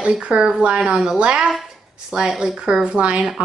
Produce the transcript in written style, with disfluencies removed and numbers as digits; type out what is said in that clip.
Slightly curved line on the left, slightly curved line